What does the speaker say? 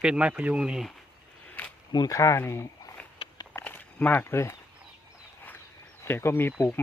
เป็นไม้พยุงนี่ มูลค่านี่ มากเลย แต่ก็มีปลูก